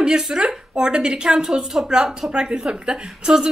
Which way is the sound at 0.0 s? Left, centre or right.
Right.